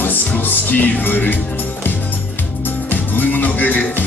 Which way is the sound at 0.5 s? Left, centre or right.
Left.